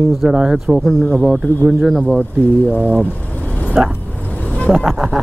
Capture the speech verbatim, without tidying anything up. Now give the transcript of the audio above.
Things that I had spoken about to Gunjan about the um,